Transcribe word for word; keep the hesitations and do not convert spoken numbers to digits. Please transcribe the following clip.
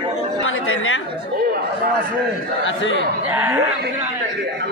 মানে তাই না? আছে। আছে।